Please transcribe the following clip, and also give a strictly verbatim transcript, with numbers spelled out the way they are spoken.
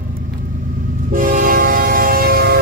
(no speech)